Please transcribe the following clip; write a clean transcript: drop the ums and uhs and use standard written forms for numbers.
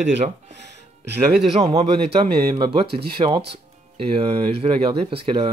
Déjà. Je l'avais déjà en moins bon état, mais ma boîte est différente. Et je vais la garder parce qu'elle a.